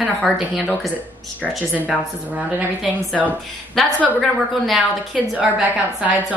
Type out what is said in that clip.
Kind of hard to handle because it stretches and bounces around and everything. So that's what we're gonna work on now. The kids are back outside, so